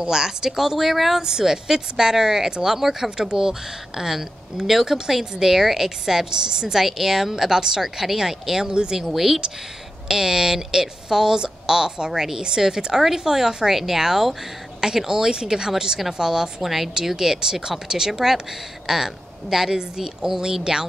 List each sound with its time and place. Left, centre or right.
0.0 s speech: centre
9.1 s speech: centre
16.6 s speech: centre